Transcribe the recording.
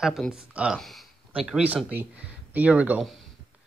Happened like recently, a year ago.